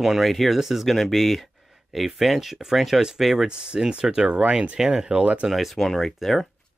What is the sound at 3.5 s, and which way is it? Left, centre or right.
Speech, right.